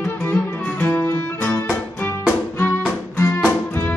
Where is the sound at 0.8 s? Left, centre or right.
Left.